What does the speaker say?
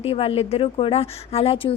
వాళ్ళిద్దరూ కూడా అలా.